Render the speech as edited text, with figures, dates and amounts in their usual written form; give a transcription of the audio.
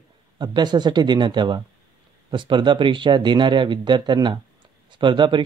अभ्यासासाठी देण्यात यावा व स्पर्धा परीक्षा देणाऱ्या विद्यार्थ्यांना स्पर्धा परीक्षा.